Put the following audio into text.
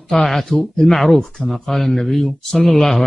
الطاعة المعروف كما قال النبي صلى الله.